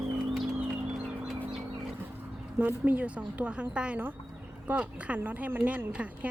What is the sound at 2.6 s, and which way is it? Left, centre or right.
A woman's voice, centre.